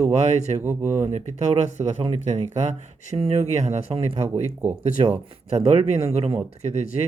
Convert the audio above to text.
y제곱은 피타고라스가 성립되니까 16이 하나 성립하고 있고, 그죠? 자, 넓이는 그러면 어떻게 되지?